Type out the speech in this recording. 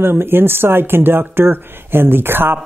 Inside conductor and the copper.